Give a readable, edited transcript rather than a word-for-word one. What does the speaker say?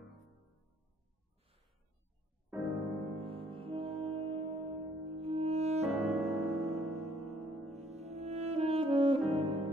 (no speech)